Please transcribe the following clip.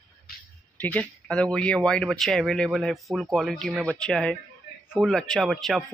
ठीक है। अगर वो ये वाइट बच्चा अवेलेबल है, फुल क्वालिटी में बच्चा है, फुल अच्छा बच्चा।